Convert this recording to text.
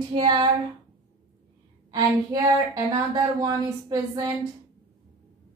Here and here another one is present.